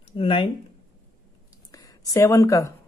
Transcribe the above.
9, 7 का।